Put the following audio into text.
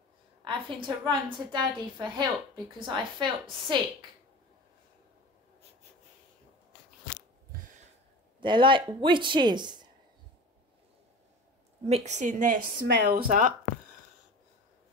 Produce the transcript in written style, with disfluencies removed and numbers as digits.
Having to run to Daddy for help because I felt sick. They're like witches, mixing their smells up.